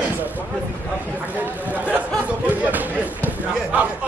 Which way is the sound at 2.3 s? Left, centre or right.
Centre.